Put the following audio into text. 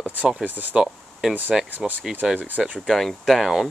The top is to stop insects, mosquitoes, etc. going down.